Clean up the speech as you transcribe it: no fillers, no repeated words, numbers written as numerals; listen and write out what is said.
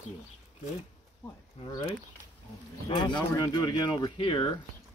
Okay. All right. Okay, now we're going to do it again over here.